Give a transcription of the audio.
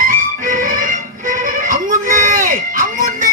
അങ്ങുന്നേ അങ്ങുന്നേ.